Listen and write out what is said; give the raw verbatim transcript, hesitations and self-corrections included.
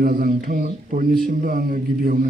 राजा नोंथांमोन बयनिसिमबो आङो गिबियावनो।